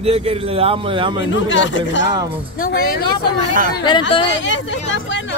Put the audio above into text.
Dije que le damos, le damos y nunca terminábamos. No, güey, no, pero entonces esto está bueno.